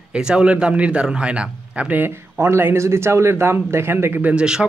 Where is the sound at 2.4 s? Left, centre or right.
Right.